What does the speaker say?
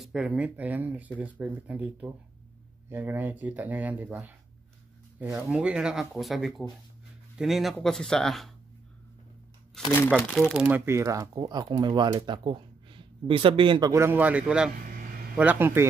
Permit, ayan, residence permit nandito. Ayan, kung nakikita nyo yan, di ba? Kaya umuwi na lang ako, sabi ko, tinignan ko kasi sa sling bag ko kung may pera ako, akong may wallet ako. Ibig sabihin, pag walang wallet, wala akong pera.